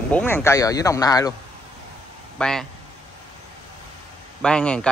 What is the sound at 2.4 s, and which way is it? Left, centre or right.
Speech, centre.